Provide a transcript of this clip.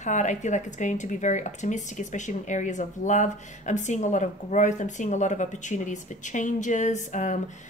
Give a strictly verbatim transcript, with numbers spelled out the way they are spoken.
Card, I feel like it's going to be very optimistic, especially in areas of love. I'm seeing a lot of growth. I'm seeing a lot of opportunities for changes. Um,